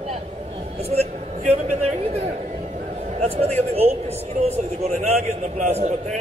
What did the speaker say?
That's where you haven't been there either. That's where they have the old casinos, like the Golden Nugget and the Plaza Hotel.